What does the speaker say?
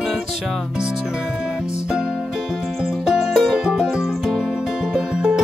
A chance to relax.